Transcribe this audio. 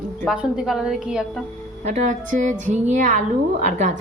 বাসন্তী কালারের কি একটা? এটা হচ্ছে ঝিঙে, আলু আর গাজর।